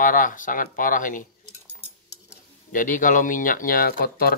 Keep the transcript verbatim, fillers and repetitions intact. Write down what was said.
Parah, sangat parah ini. Jadi kalau minyaknya kotor.